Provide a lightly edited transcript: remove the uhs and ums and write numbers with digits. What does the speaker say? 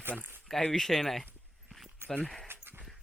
पण काय विषय नाही पण.